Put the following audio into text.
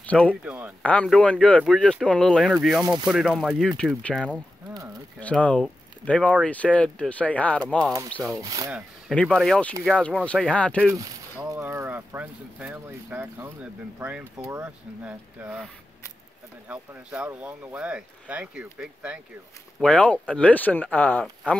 So How you doing? I'm doing good. We're just doing a little interview. I'm going to put it on my YouTube channel. Oh, okay. So they've already said to say hi to Mom. So yeah. Anybody else you guys want to say hi to? All our friends and family back home that have been praying for us and that have been helping us out along the way. Thank you. Big thank you. Well, listen, I'm